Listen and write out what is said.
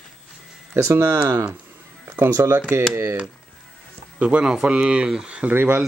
Es una consola que, pues bueno, fue el rival.